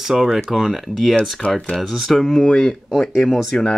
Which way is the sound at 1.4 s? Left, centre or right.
Left.